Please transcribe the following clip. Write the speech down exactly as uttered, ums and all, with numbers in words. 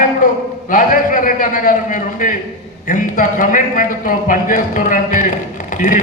నాయకుడు రాజేశ్వర రెడ్డి అన్న గారు మీరుండి ఎంత కమిట్మెంట్తో పనిచేస్తున్నారంటే ఈ.